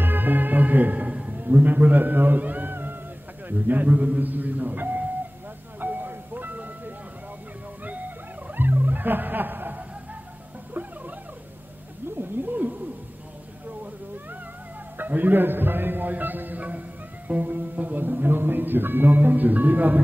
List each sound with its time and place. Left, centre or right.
0.0 s music: right
3.4 s speech: right
5.8 s music: right
8.5 s music: right
10.7 s a sound: right
12.2 s wild animals: right
15.0 s music: right
17.7 s speech: right